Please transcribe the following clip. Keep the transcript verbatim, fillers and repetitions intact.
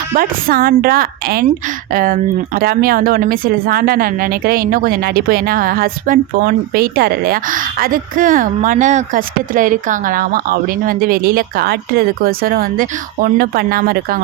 But Sandra and Ramya வந்து ஒன்றுமே சில சாண்ட்ரா நான் நினைக்கிறேன் இன்னும் கொஞ்சம் நடிப்பு, ஏன்னா ஹஸ்பண்ட் போன் போயிட்டார் இல்லையா, அதுக்கு மன கஷ்டத்தில் இருக்காங்களாமா அப்படின்னு வந்து வெளியில் காட்டுறதுக்கோசரம் வந்து ஒன்றும் பண்ணாமல் இருக்காங்க.